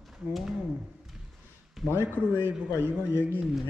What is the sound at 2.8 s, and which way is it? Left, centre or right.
Speech, right.